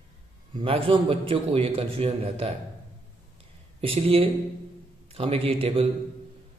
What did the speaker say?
Maximum बच्चों को ये कंफ्यूजन रहता है, इसलिए हम एक ये टेबल।